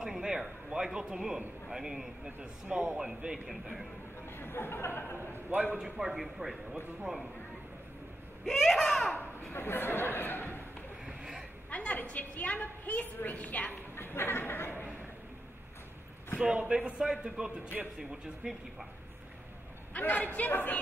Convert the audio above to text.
Nothing there. Why go to moon? I mean, it is small and vacant and why would you party and pray there? What is wrong with you people? Yeehaw! I'm not a gypsy, I'm a pastry chef. So they decide to go to Gypsy, which is Pinkie Pie. I'm not a gypsy.